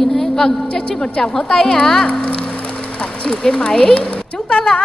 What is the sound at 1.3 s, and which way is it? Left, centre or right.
Speech, left.